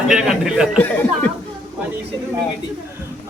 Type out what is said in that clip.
കണ്ടില്ല.